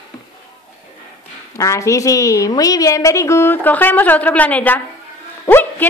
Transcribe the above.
Así sí, muy bien, very good. Cogemos otro planeta. ¡Uy!